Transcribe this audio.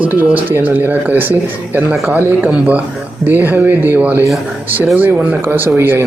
ವ್ಯವಸ್ಥೆಯನ್ನು ನಿರಾಕರಿಸಿ ಎನ್ನ ಕಾಲೇ ಕಂಬ, ದೇಹವೇ ದೇವಾಲಯ, ಶಿರವೇ ಹೊನ್ನ ಕಳಸವಯ್ಯ.